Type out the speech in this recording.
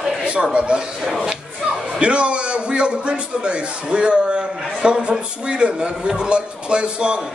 Sorry about that. You know, we are the Brimstone Days. We are coming from Sweden and we would like to play a song.